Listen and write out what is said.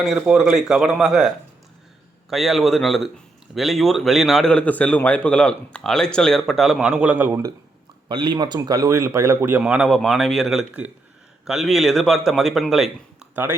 இருப்பவர்களை கவனமாக கையாள்வது நல்லது. வெளியூர் வெளிநாடுகளுக்கு செல்லும் வாய்ப்புகளால் அலைச்சல் ஏற்பட்டாலும் அனுகூலங்கள் உண்டு. பள்ளி மற்றும் கல்லூரியில் பயிலக்கூடிய மாணவ மாணவியர்களுக்கு கல்வியில் எதிர்பார்த்த மதிப்பெண்களை தடை.